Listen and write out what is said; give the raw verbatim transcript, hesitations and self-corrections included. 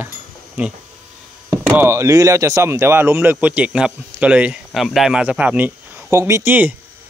นี่ ก็รื้อแล้วจะซ่อมแต่ว่าล้มเลิกโปรเจกต์นะครับ ก็เลยได้มาสภาพนี้ หก บี จี